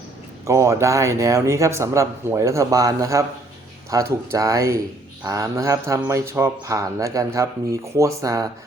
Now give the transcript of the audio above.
ก็ได้แนวนี้ครับสำหรับหวยรัฐบาลนะครับ ถ้าถูกใจ ตามนะครับ ถ้าไม่ชอบผ่านแล้วกันครับ มีโฆษณา